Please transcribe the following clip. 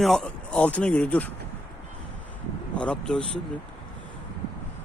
Altına göre dur. Arap dönsün mü?